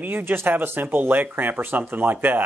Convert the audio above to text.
You just have a simple leg cramp or something like that.